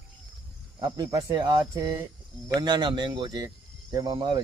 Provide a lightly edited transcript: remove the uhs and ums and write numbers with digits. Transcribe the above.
આપણી પાસે આ છે બનાના મેંગો જે કહેવામાં આવે.